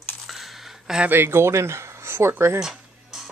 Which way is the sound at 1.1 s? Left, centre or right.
Right.